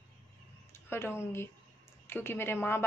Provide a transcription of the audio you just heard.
और रहूँगी, क्योंकि मेरे माँ।